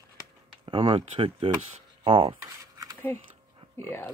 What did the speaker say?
I'm going to take this off. Okay. Yeah.